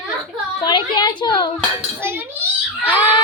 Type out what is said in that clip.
পরে কে আছো?